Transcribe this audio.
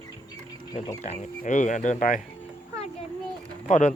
เดินตรงกลางนี่เออเดินไป พ่อเดินนี่ พ่อเดิน